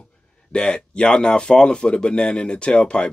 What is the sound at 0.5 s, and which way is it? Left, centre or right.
Speech, centre.